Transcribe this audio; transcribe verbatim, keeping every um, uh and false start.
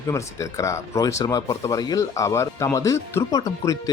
விமர்சித்திருக்கிறார். ரோஹித் சர்மாவை பொறுத்தவரையில் அவர் தமது துடுப்பாட்டம் குறித்து.